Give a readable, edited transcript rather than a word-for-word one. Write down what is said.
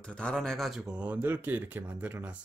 더 달아내 가지고 넓게 이렇게 만들어 놨어요.